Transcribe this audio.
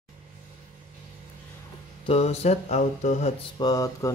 To set auto hotspot.